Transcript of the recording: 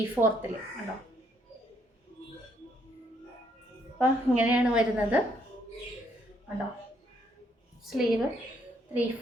3/4 കണ്ടോ. അപ്പോൾ ഇങ്ങനെയാണ് വരുന്നത് കണ്ടോ. സ്ലീവ് 3.